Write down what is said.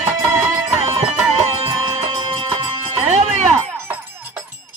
ए भैया।